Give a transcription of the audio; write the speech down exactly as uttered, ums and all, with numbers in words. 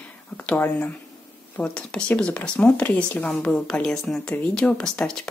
актуально. Вот. Спасибо за просмотр. Если вам было полезно это видео, поставьте,